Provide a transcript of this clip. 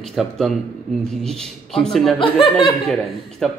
Kitaptan hiç kimse Anlamam. nefret etmez bir kere. Kitap.